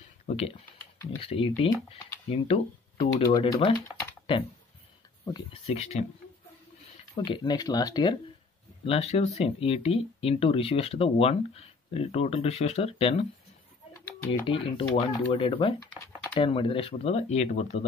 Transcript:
Okay, next 80 into 2 divided by 10. Okay, 16. Okay, next last year same 80 into ratio ಎಷ್ಟು? 1. Total ratio ಎಷ್ಟು? 10. 80 into 1 divided by 10 ಮಾಡಿದರೆ ಎಷ್ಟು ಬರ್ತದೆ? 8 ಬರ್ತದೆ.